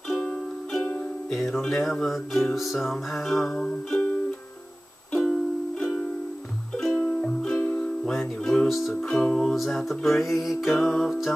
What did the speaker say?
It'll never do somehow. When your rooster crows at the break of dawn.